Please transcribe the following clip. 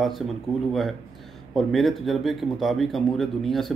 से मनकूल हुआ है और मेरे तजर्बे के मुताबिक अमूर दुनिया से।